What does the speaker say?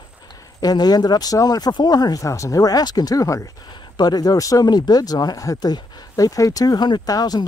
And they ended up selling it for $400,000. They were asking $200,000, but there were so many bids on it that they paid $200,000.